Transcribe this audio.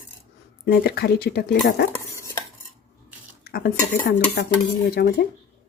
नाहीतर खाली चिटकले जातात. आपण सगळे तांदूळ टाकून घेऊ याच्यामध्ये.